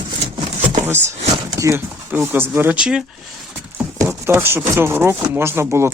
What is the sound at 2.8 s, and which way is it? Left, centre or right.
Speech, centre.